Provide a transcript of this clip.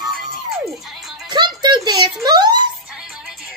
Come through, dance moves.